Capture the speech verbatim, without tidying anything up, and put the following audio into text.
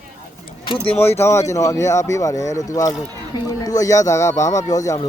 သူသင်္ဘောကြီးထောင်းကကျွန်တော်အမြဲအားပေးပါတယ်လို့။ သူကသူ့အရသာကဘာမှပြောစရာမလို။